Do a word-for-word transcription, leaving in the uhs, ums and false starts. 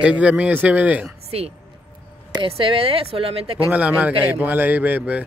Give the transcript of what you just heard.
Este también es C B D. Sí. Es C B D, solamente que Ponga la marca ahí, póngala ahí, ve, ve.